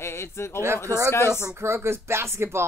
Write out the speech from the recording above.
It's Could have Kuroko from Kuroko's Basketball.